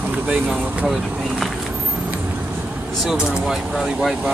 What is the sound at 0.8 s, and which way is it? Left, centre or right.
Speech, centre.